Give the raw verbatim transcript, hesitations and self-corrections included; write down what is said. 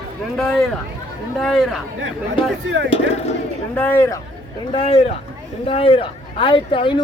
ரெண்டாயிரம் ரெண்டாயிரம் ரெண்டாயிரம் ரெண்டாயிரம் ரெண்டாயிரம் ஆயிரத்தி ஐநூறு.